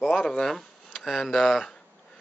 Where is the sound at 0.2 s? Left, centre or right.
Centre.